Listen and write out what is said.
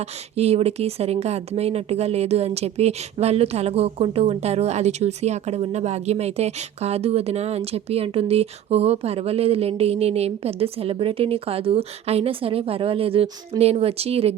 ఈవిడికి సరిగ్గా అర్థమైనట్టుగా లేదు అని చెప్పి వాళ్ళు తలగోక్కుంటూ ఉంటారు. అది చూసి అక్కడ ఉన్న భాగ్యం అయితే కాదు వదిన అని చెప్పి అంటుంది. ఓహో పర్వాలేదులేండి, నేనేం పెద్ద సెలబ్రిటీని కాదు, అయినా సరే పర్వాలేదు, నేను వచ్చి.